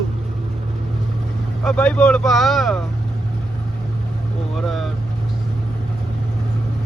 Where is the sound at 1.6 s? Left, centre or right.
Centre.